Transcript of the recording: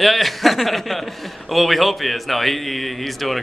Yeah. Well, we hope he is. No, he's doing a